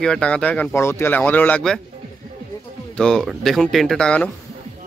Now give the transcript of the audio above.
কীভাবে টাঙাতে হয়, কারণ পরবর্তীকালে আমাদেরও লাগবে। তো দেখুন টেন্টটা টাঙানো।